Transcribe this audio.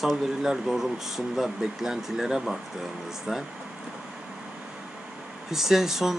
Veriler doğrultusunda beklentilere baktığımızda hisse son